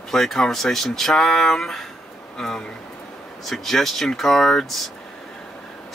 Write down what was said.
Play conversation chime, suggestion cards.